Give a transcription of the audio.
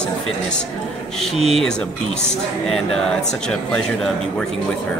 And fitness. She is a beast, and it's such a pleasure to be working with her.